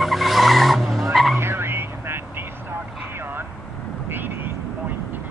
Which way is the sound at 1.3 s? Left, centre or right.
Right.